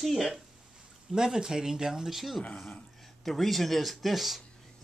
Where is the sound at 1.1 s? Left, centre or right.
Centre.